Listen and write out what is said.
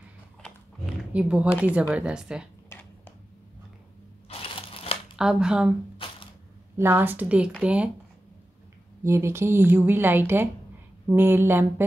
ये बहुत ही ज़बरदस्त है। अब हम लास्ट देखते हैं। ये देखें, ये यूवी लाइट है, नेल लैंप है।